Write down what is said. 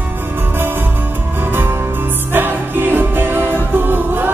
Espero que o tempo.